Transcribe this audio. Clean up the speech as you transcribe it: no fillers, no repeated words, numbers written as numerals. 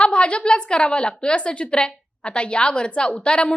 हा भाजपलाच करावा लागतोय असं चित्र आहे. आता यावरचा उतारा म्हणून.